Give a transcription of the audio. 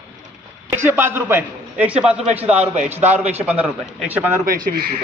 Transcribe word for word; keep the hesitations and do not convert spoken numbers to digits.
एकशे पाच रुपये, एकशे पाच रुपये, एकशे दहा रुपये, एकशे दहा रुपये, एकशे पंधरा रुपये, एकशे पंधरा रुपये, एकशे वीस रुपये.